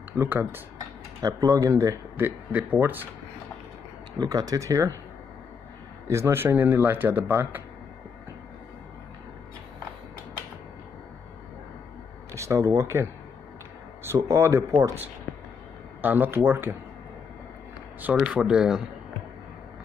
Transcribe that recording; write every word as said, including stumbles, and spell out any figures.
Look at, I plug in the, the, the ports. Look at it here. It's not showing any light at the back. It's not working. So all the ports are not working. Sorry for the.